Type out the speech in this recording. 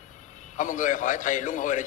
Có một người hỏi thầy luân hồi là.